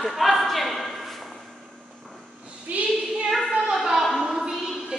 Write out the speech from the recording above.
Off, Jimmy. Be careful about moving.